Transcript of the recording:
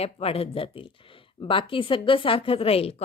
वाढत जातील. बाकी सगळं सारखंच राहील.